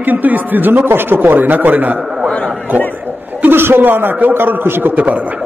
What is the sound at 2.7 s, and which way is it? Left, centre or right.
A man's voice, right.